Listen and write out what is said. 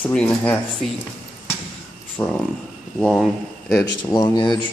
3.5 feet from long edge to long edge.